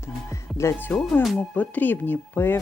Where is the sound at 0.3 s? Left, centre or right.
Left.